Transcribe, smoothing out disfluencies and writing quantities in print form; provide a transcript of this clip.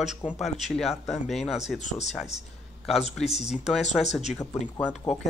Pode compartilhar também nas redes sociais, caso precise. Então é só essa dica por enquanto. Qualquer